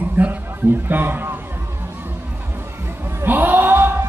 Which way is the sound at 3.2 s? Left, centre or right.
Right.